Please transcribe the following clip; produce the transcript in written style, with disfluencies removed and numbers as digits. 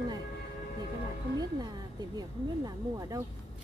Này thì các bạn không biết là tìm hiểu, không biết là mua ở đâu.